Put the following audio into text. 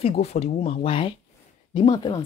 Fit go for the woman. Why? The man tell am.